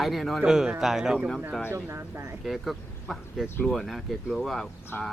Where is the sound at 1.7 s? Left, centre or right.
Right.